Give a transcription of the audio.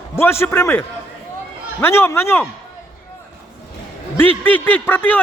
Больше прямых. На нем, на нем. Бить, бить, бить, пробила.